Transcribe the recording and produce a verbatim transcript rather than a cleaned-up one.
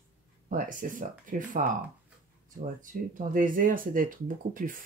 Ouais, c'est ça, plus fort. Tu vois-tu? Ton désir, c'est d'être beaucoup plus fort.